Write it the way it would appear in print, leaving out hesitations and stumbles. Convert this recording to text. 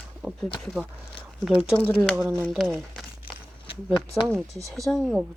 뷰피바 10장 드리려고 그랬는데 몇 장이지? 3장인가 보다.